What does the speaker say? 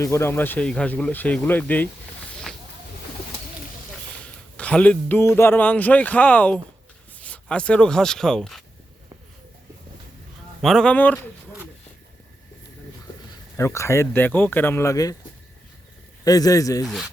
করে আমরা সেই ঘাসগুলো সেইগুলোই দেই। খালি দুধ আর মাংসই খাও, আজকে একটু ঘাস খাও। মারো কামড়, একটু খাইয়ে দেখো কেরাম লাগে। এই যে এই যে এই যে।